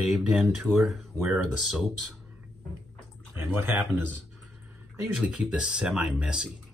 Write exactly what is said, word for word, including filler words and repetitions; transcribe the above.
Shave den tour, where are the soaps? And what happened is I usually keep this semi-messy.